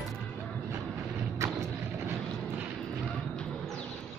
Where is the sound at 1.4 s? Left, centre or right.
Right.